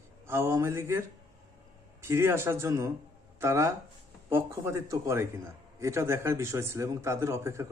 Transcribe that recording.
আওয়ামী লীগের ফিরে আসার জন্য তারা পক্ষপাতিত্ব করে কিনা, এটা দেখার বিষয় ছিল এবং তাদের অপেক্ষা।